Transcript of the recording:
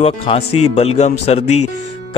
खांसी, बलगम, सर्दी।